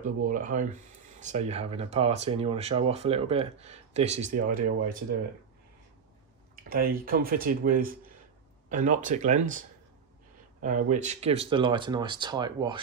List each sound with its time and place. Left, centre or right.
0.0 s speech: right
6.5 s speech: right
10.6 s speech: right